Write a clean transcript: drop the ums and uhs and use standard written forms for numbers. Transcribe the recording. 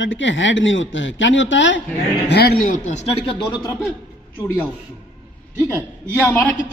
Stud के head नहीं होता है। क्या नहीं होता है? हेड नहीं होता है। स्टड के दोनों तरफ चूड़ियां होती है, ठीक है। ये हमारा कितना